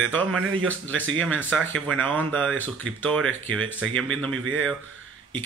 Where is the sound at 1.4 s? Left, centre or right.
Centre.